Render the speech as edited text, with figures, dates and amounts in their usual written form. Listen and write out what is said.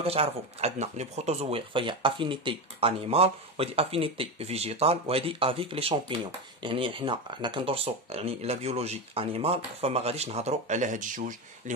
كتعرفوا عندنا les protozoaires فهي affinité animale، وهذه affinité végétale، وهذه avec les champignons. يعني حنا كندرسوا يعني la biologie animale، فما غاديش نهضروا على هاد الجوج. اللي.